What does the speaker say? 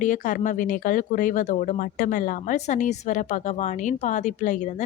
கர்ம வினைகள் குறைவதோடு மட்டுமல்லாமல் சனீஸ்வர பகவானின் பாதிப்பில் இருந்து